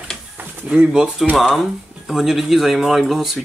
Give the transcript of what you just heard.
Druhý bod tu mám. Hodně lidí zajímalo, jak dlouho.